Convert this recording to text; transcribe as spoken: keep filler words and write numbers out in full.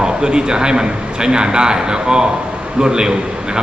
เพื่อที่จะให้มันใช้งานได้แล้วก็รวดเร็วนะครับ